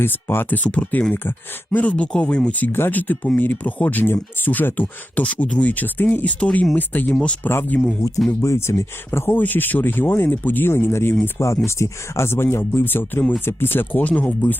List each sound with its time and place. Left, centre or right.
0.0 s speech: left
0.6 s speech: left
1.1 s speech: left
1.8 s speech: left
2.7 s speech: left
5.2 s speech: centre
8.3 s speech: left
9.3 s speech: left
11.3 s speech: left